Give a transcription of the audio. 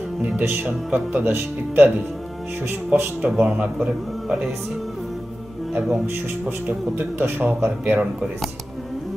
নিদর্শন, প্রত্যাদেশ ইত্যাদি সুস্পষ্ট বর্ণনা করে পাঠিয়েছি এবং সুস্পষ্ট কর্তৃত্ব সহকারে প্রেরণ করেছি।